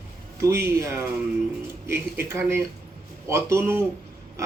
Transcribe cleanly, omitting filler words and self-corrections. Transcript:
তুই এখানে অতনু।